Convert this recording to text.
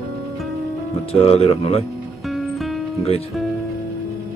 मजाले राख्नु होला है गाइज।